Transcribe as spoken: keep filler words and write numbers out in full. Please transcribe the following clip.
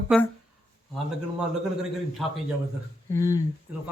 પપ્પા. આ લગ્નમાં લગ્ન કરી કરીને થાકી જાવ તો. હમ. એનું.